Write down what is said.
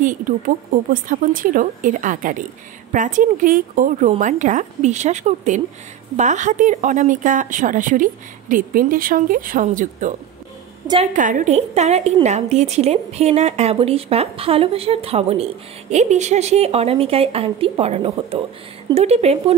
রূপক উপস্থাপন ছিল এর আকারে। প্রাচীন গ্রিক ও রোমানরা বিশ্বাস করতেন বাঁ হাতের অনামিকা সরাসরি হৃৎপিণ্ডের সঙ্গে সংযুক্ত, যার কারণে তারা এর নাম দিয়েছিলেন ভেনা অ্যামোরিস বা ভালোবাসার ধমনী। এ বিশ্বাসে অনামিকায় আংটি পরানো হতো। দুটি প্রেমপূর্ণ।